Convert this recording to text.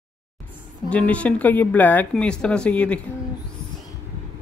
Generation का ये black में इस तरह से ये देखें।